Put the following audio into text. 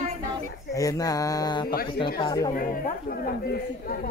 Ayan na, papunta na tayo.